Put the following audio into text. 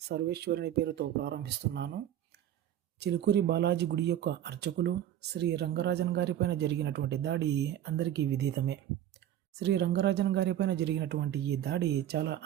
సర్వేశ్వరుని పేరుతో ప్రారంభిస్తున్నాను. చిలుకూరి బాలాజీ గుడి యొక్క అర్చకులు శ్రీ రంగరాజన్ గారిపైన జరిగినటువంటి దాడి అందరికీ విదితమే. శ్రీ రంగరాజన్ గారిపైన జరిగినటువంటి ఈ దాడి చాలా